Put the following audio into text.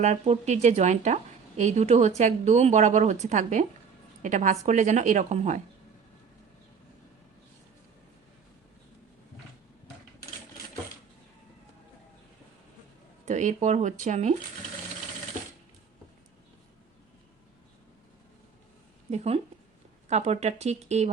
গলার পট্টির যে জয়েন্টটা, এই দুটো হচ্ছে একদম বরাবর হচ্ছে থাকবে, এটা ভাঁজ করলে যেন এরকম হয়। তো এরপর হচ্ছে আমি দেখুন কাপড়টা ঠিক এইভাবে।